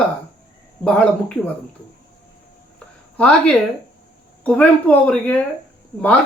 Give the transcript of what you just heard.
ಬಹಳ ಮುಖ್ಯವಾದಂಥದ್ದು. ಹಾಗೆ ಕುವೆಂಪು ಅವರಿಗೆ.